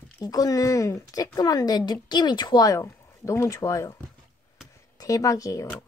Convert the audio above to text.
이거는 쬐끄만데 느낌이 좋아요. 너무 좋아요. 대박이에요.